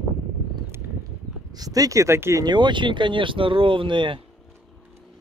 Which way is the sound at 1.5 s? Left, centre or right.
Right.